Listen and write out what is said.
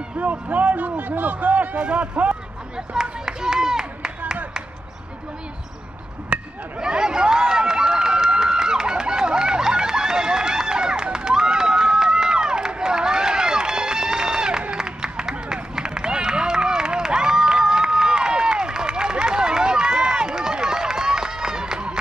Field fly rules in effect. I got time. Let's go, Lincoln! They told me to switch.